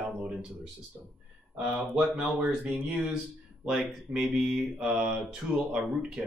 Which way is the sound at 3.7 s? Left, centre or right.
Centre.